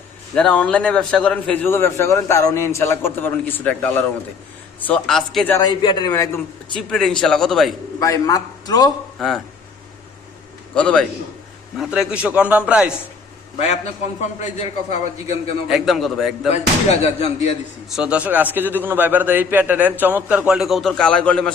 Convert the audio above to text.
যারা অনলাইনে ব্যবসা করেন, ফেসবুকে ব্যবসা করেন, তারাও নিয়ে ইনশাল্লাহ করতে পারবেন কিছুটা একটা আল্লাহর মধ্যে। সো আজকে যারা এই পেয়ারটা নেবেন একদম চিপ রেট ইনশাল্লাহ। কত ভাই? ভাই মাত্র হ্যাঁ, কত ভাই? মাত্র 2100, কনফার্ম প্রাইস। ভাই আপনি কনফার্ম প্রাইসের কথা আবার জিজ্ঞান কেন ভাই? একদম কত ভাই? একদম ভাই 2000 যান, দিয়ে দিছি। সো দর্শক, আজকে যদি কোনো ভাই এই পেয়ারটা নেন, চমৎকার কোয়ালিটি কবুতর, কালার কোয়ালিটি।